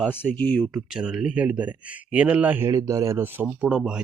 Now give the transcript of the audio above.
ಖಾಸಗಿ ಯೂಟ್ಯೂಬ್ ಚಾನಲಲ್ಲಿ ಹೇಳಿದ್ದಾರೆ. ಏನೆಲ್ಲ ಹೇಳಿದ್ದಾರೆ ಅನ್ನೋ ಸಂಪೂರ್ಣ ಮಾಹಿತಿ.